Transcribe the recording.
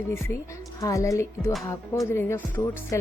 ಬಿಸಿ ಹಾಲಲ್ಲಿ ಇದು ಹಾಕೋದ್ರಿಂದ ಫ್ರೂಟ್ಸ್.